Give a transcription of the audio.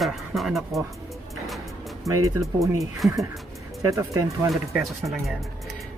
Ng anak ko. My Little Pony. Set of 10, 200 pesos na lang yan.